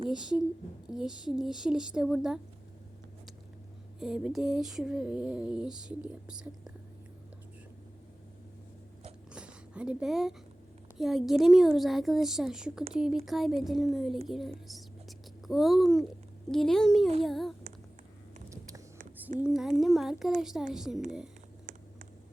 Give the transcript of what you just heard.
Yeşil, yeşil, yeşil işte burada. Bir de şuraya yeşil yapsak daha iyi olur. Hadi be. Ya giremiyoruz arkadaşlar. Şu kutuyu bir kaybedelim, öyle gireriz. Bir dakika. Oğlum girilmiyor ya. Sinirlendim arkadaşlar şimdi.